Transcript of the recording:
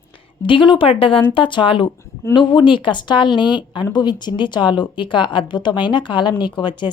దిగులు పడ్డదంతా చాలు. నువ్వు నీ కష్టాల్ని అనుభవించింది చాలు. ఇక అద్భుతమైన కాలం నీకు వచ్చే.